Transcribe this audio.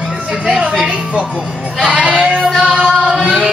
Is it already? Fuck off. Let's all.